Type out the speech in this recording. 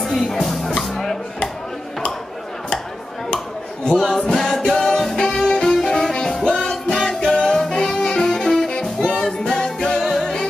Wasn't that good? Wasn't that good? Wasn't that good?